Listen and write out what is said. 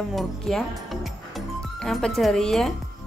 മുറിക്കുക. ഞാൻ ഇപ്പം ചെറിയ